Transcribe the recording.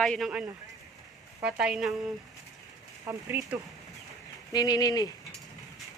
Tayo ng ano, kuha tayo ng pamprito. Nini, nini.